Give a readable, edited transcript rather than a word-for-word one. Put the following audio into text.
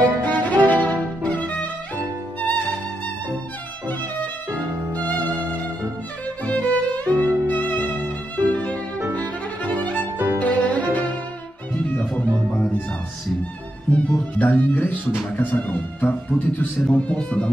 Tipica forma urbana dei Sassi. Dall'ingresso della casa grotta potete osservare composta da